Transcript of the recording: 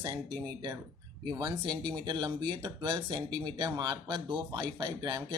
Centimetre, ये 1 centimetre लंबी है तो 12 सेंटीमीटर मार्क पर दो 5 5 ग्राम के।